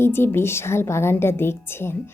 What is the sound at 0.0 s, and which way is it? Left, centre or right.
Speech, left.